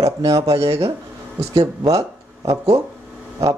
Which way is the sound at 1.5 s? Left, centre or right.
Right.